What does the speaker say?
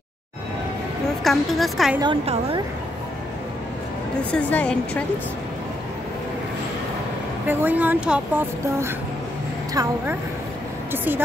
We've come to the Skylon Tower. This is the entrance. We're going on top of the tower to see the